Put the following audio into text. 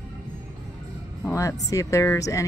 Let's see if there's any.